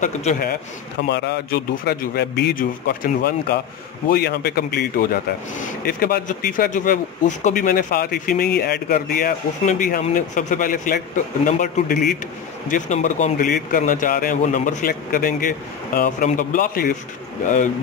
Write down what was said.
तक जो है हमारा जो दूसरा जुज़ है बी जुज़ क्वेश्चन 1 का, वो यहाँ पे कंप्लीट हो जाता है। इसके बाद जो तीसरा जुज़ है उसको भी मैंने साथ इसी में ही ऐड कर दिया है। उसमें भी हमने सबसे पहले select number to delete, जिस नंबर को हम डिलीट करना चाह रहे हैं वो नंबर सेलेक्ट करेंगे from the block list.